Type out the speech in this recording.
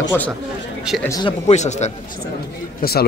Εσείς από πού είσαστε; Θεσσαλονίκη.